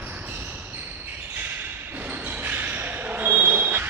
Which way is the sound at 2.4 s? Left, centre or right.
Right.